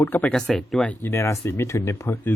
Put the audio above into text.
พุธก็ไปเกษตรด้วยอยู่ในราศีมิถุนใน